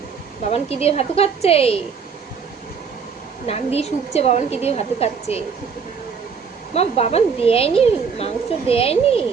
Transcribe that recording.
বাবান কি দিয়ে ভাতু খাচ্ছে? নাক দিয়ে শুকছে, বাবান কি দিয়ে ভাতু খাচ্ছে? মা, বাবান দেয়নি, মাংস দেয়নি।